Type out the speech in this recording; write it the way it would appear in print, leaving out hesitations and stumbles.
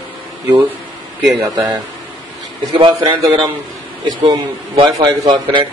Use किया जाता है। इसके बाद फ्रेंड्स अगर हम इसको वाईफाई के साथ कनेक्ट।